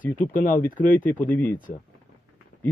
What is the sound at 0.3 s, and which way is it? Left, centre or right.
Speech, left.